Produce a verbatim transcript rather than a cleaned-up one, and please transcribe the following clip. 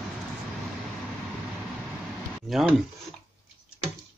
Mňam.